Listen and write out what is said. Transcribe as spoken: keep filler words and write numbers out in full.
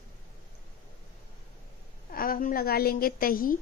अब हम लगा लेंगे तही।